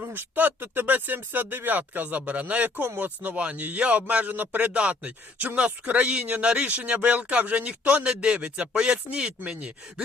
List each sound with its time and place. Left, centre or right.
0.0 s speech: right; by 9.3 s centre